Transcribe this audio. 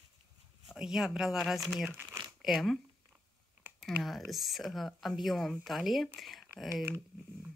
Я брала размер М с объемом талии.